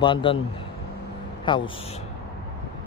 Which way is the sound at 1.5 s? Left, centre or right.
Centre.